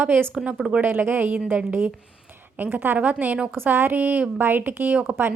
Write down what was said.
వేసుకున్నప్పుడు కూడా ఇలాగే అయ్యిందండి. ఇంకా తర్వాత నేను ఒకసారి బయటికి ఒక పని.